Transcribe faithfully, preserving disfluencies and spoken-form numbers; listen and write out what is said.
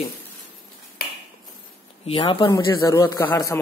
यहाँ पर मुझे ज़रूरत का हर सामान।